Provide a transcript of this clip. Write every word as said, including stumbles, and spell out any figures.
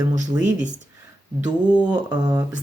Можливість до е,